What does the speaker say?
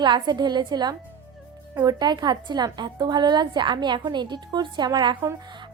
গ্লাসে ঢেলেছিলাম, ওটাই খাচ্ছিলাম, এত ভালো লাগছে। আমি এখন এডিট করছি, আমার এখন।